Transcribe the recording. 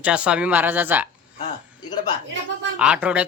स्वामी महाराजाचा हा, इकडे पहा. आठवड्यात.